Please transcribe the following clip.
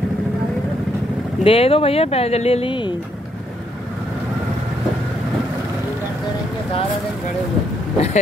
दे दो भैया पैसे जल्दी जल्दी। सारा दिन खड़े हुए।